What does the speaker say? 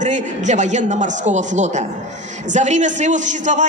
Для военно-морского флота. За время своего существования.